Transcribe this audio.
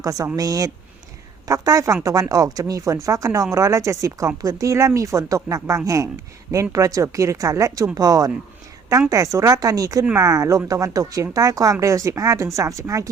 กว่า 2 เมตร ภาคใต้ฝั่งตะวันออกจะมีฝนฟ้าคะนอง70%ของพื้นที่และมีฝนตกหนักบางแห่ง เน้นประจวบคีรีขันธ์และชุมพร ตั้งแต่สุราษฎร์ธานีขึ้นมา ลมตะวันตกเฉียงใต้ความเร็ว 15-35 กิ